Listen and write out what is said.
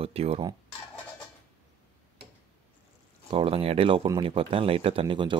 வற்றி வரும். இப்போ அவ்வளோதாங்க. இடையில ஓப்பன் பண்ணி பார்த்தேன், லைட்டாக தண்ணி கொஞ்சம்.